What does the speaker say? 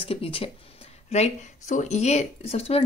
के पीछे, राइट। सो ये सबसे पहले।